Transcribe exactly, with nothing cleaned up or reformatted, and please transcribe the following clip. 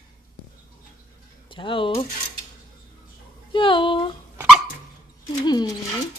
Chao. Chao.